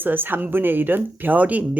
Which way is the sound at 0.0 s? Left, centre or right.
Right.